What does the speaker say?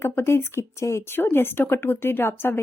లేకపోతే ఇది స్కిప్ చేయొచ్చు. జస్ట్ ఒక 2-3 డ్రాప్స్ ఆఫ్.